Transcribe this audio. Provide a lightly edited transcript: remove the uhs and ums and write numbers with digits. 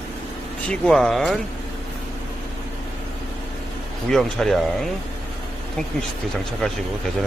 티구안 구형 차량 통풍 시트 장착하시고 대전에.